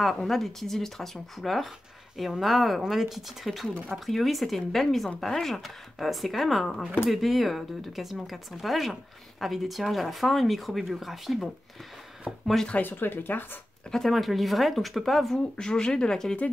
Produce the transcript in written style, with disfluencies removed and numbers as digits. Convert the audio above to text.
On a des petites illustrations couleurs et on a des petits titres et tout. Donc a priori, c'était une belle mise en page. C'est quand même un gros bébé de quasiment 400 pages, avec des tirages à la fin, une micro-bibliographie. Bon, moi j'ai travaillé surtout avec les cartes, pas tellement avec le livret, donc je peux pas vous jauger de la qualité.